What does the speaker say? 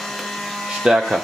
Stärker.